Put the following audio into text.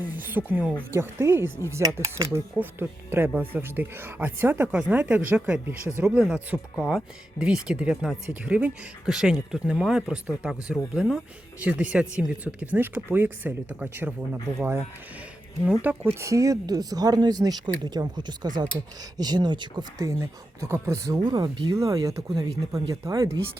Сукню вдягти і взяти з собою кофту треба завжди. А ця така, знаєте, як жакет більше зроблена, цупка, 219 гривень. Кишеньок тут немає, просто отак зроблено. 67% знижка по XL, така червона буває. Ну так, оці з гарною знижкою йдуть, я вам хочу сказати, жіночі кофтини. Така прозора, біла, я таку навіть не пам'ятаю, 200.